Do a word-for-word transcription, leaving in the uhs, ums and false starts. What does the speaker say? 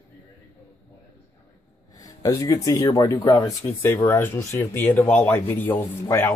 As you can see here, my new graphic screensaver, as you see at the end of all my videos, is my